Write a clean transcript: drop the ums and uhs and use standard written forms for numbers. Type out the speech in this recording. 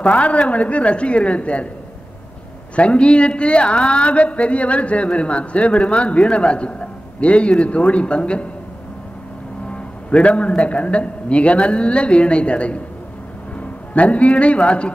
பாடுறவங்களுக்கு ரசிகர்கள் தேவை. சங்கீதத்திலே ஆக பெரியவர் சிவபெருமான். சிவபெருமான் வீணை வாசித்தார். வேயுரு தோழி பங்கு விடமுண்ட கண்டன் மிக நல்ல வீணை தடவி நல்வீணை வாசி.